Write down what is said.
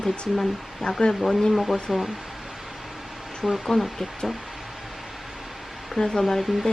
되지만 약을 많이 먹어서 좋을 건 없겠죠? 그래서 말인데.